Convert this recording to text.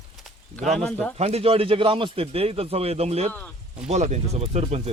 ग्रामस्थ, खांडीच्या वाडीचे ग्रामस्थ आहेत ते, इथं सगळे दमलेत. बोला त्यांच्यासोबत, सरपंच.